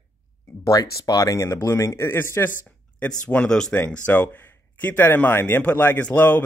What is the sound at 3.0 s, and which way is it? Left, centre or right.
Speech, centre.